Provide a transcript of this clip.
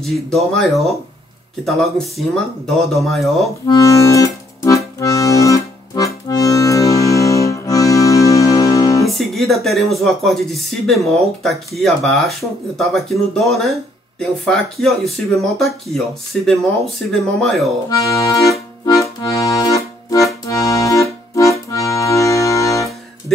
De Dó maior, que está logo em cima, Dó, Dó maior. Em seguida teremos o acorde de Si bemol, que está aqui abaixo. Eu estava aqui no Dó, né? Tem o Fá aqui, ó, e o Si bemol está aqui, ó. Si bemol, Si bemol maior.